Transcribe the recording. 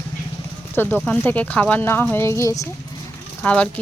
তো দোকান থেকে খাবার নেওয়া হয়ে গিয়েছে। খাবার কি।